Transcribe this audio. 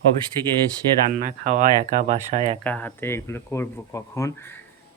Office থেকে এসে রান্না খাওয়া, একা বাসায় একা হাতে এগুলো করব কখন?